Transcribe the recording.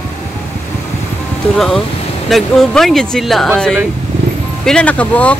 Tura oh. Nag-uban gid sila ay. Pila nakabuok?